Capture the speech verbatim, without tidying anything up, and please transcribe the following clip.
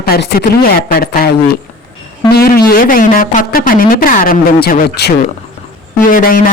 పరిస్థితులు ఏర్పడతాయి. మీరు ఏదైనా కొత్త పనిని ప్రారంభించవచ్చు. ఏదైనా.